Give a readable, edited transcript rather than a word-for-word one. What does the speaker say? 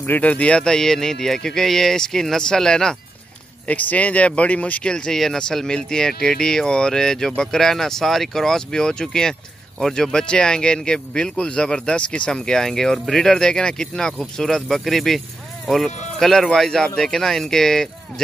Breeder दिया था, ये नहीं दिया, क्योंकि ये इसकी नस्ल है ना, एक्सचेंज है, बड़ी मुश्किल से ये नस्ल मिलती है टेडी। और जो बकरा है ना, सारी क्रॉस भी हो चुकी हैं और जो बच्चे आएंगे इनके बिल्कुल ज़बरदस्त किस्म के आएंगे। और ब्रीडर देखें ना कितना खूबसूरत बकरी भी, और कलर वाइज आप देखें ना इनके।